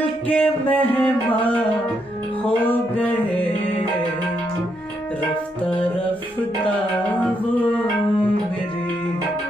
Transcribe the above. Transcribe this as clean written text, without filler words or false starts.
के मेहमान हो गए, रफ्ता रफ्ता वो मेरी।